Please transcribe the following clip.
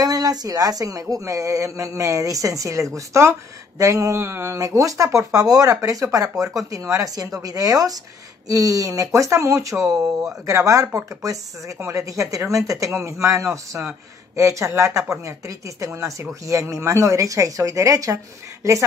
Si la hacen, me dicen si les gustó. Den un me gusta, por favor, aprecio para poder continuar haciendo videos. Y me cuesta mucho grabar porque, pues, como les dije anteriormente, tengo mis manos hechas lata por mi artritis. Tengo una cirugía en mi mano derecha y soy derecha. Les